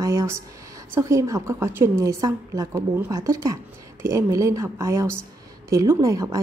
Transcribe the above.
IELTS. Sau khi em học các khóa truyền nghề xong là có 4 khóa tất cả thì em mới lên học IELTS. Thì lúc này học.